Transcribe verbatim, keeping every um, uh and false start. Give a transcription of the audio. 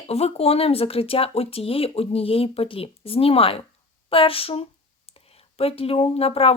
Виконуємо закриття отієї однієї петлі. Знімаю першу петлю на праву.